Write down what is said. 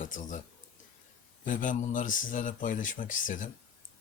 Yaratıldı. Ve ben bunları sizlerle paylaşmak istedim.